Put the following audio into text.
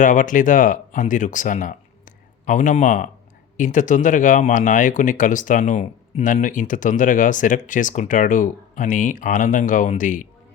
రావట్లేదా అంది రుక్సానా. అవునమ్మా, ఇంత తొందరగా మా నాయకుని కలుస్తాను, నన్ను ఇంత తొందరగా సెలెక్ట్ చేసుకుంటాడు అని ఆనందంగా ఉంది.